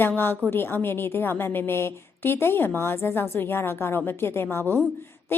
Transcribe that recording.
ကြောင်ကခုထိအောင်မြင်နေသေးတာမှန်ပေမဲ့ဒီသက်ရွယ်မှာဇက်ဆောင်စုရတာကတော့မဖြစ်သေးပါဘူး။